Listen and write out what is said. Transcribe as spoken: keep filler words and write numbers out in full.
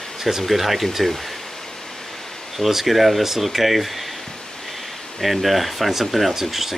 It's got some good hiking too. So let's get out of this little cave and uh, find something else interesting.